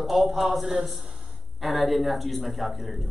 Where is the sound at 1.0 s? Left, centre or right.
Centre.